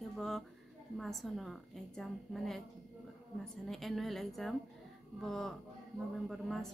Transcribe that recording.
Bo masono exam mane masanai annual exam bo November mas.